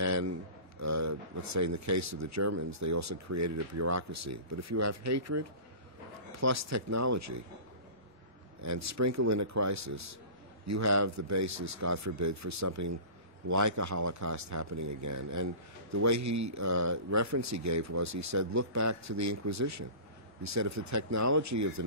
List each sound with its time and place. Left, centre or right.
0.0 s a sound: right
0.7 s speech: right
8.5 s speech: right